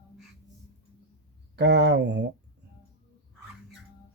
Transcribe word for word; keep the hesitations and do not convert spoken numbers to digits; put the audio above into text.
เก้าหก